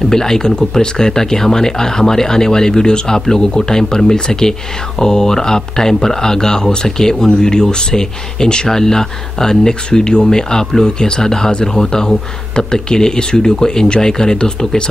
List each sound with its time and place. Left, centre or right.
0.1 s speech: centre
9.8 s speech: left